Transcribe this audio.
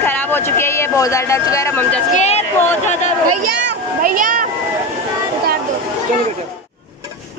खराब हो चुकी है, ये बहुत ज़्यादा डर चुका है। हम ये बहुत ज़्यादा। भैया भैया उतार दो। चलो बेटा।